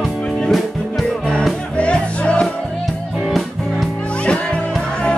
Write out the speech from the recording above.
Let the midnight special shine a light.